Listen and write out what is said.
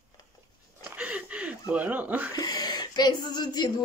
Buono. Penso tutti e due.